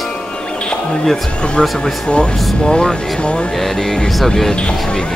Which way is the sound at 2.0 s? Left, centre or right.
Left.